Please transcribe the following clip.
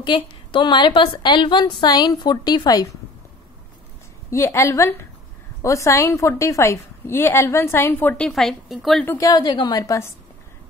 Okay, तो हमारे पास L1 sin 45, ये L1 और sin 45, ये L1 sin 45 equal to क्या हो जाएगा हमारे पास?